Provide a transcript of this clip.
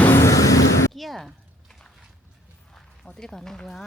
끼야, 어딜 가는 거야?